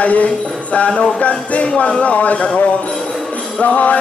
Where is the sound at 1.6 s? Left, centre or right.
Left.